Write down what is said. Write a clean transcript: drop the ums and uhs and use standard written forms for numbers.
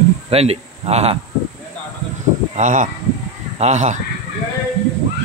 రండి. ఆహా ఆహా ఆహా.